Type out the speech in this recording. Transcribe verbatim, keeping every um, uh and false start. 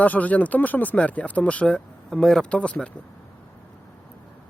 Нашого життя не в тому, що ми смертні, а в тому, що ми раптово смертні.